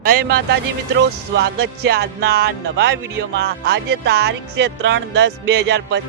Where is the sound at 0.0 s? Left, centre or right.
Right.